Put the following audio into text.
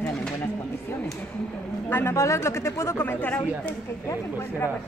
En buenas condiciones. Ana Paula, lo que te puedo comentar ahorita es que ya se encuentra.